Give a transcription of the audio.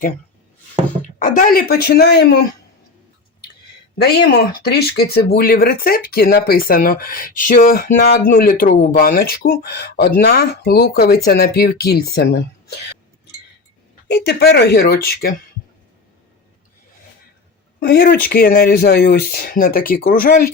А далі починаємо. Даємо трішки цибулі. В рецепті написано, що на одну літрову баночку одна луковиця напівкільцями. І тепер огірочки. Огірочки я нарізаю ось на такі кружальці.